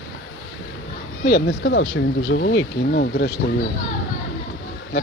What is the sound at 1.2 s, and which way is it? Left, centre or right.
Speech, left.